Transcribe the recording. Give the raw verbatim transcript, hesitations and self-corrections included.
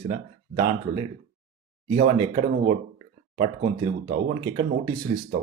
దాంట్లో లేడు. ఇక వాడిని ఎక్కడ నువ్వు పట్టుకొని తిరుగుతావు? వానికి ఎక్కడ నోటీసులు ఇస్తావు?